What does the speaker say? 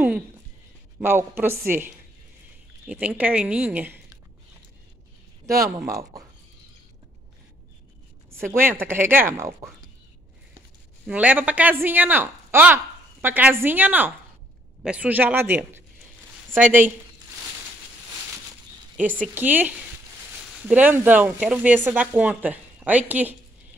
Malco, pra você. E tem carninha. Toma, Malco. Você aguenta carregar, Malco? Não leva pra casinha, não. Ó, pra casinha, não. Vai sujar lá dentro. Sai daí. Esse aqui, grandão. Quero ver se dá conta. Olha aqui.